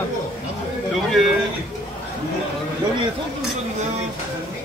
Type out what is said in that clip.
여기 소스 좀 들어주세요.